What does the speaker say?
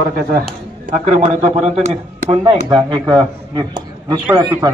त्याचं आक्रमण होतं, परंतु पुन्हा एकदा एक निष्फळ अशी.